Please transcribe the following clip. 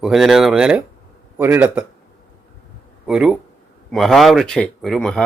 ഗുഹജന എന്ന് പറഞ്ഞാൽ ഒരിടത്ത് ഒരു മഹാവൃക്ഷേ, ഒരു.